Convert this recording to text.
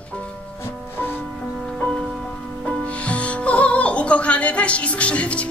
O, ukochany, weź i skrzywdź.